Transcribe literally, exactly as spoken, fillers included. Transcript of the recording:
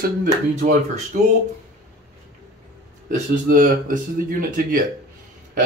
That needs one for school, this is the this is the unit to get.